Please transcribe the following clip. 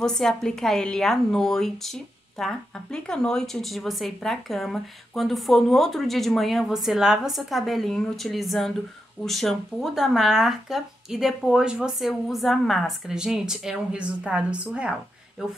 Você aplica ele à noite, tá? Aplica à noite antes de você ir pra cama. Quando for no outro dia de manhã, você lava seu cabelinho utilizando o shampoo da marca e depois você usa a máscara. Gente, é um resultado surreal. Eu